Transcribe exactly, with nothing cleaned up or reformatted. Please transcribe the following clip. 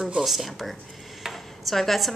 Frugal Stamper. So I've got some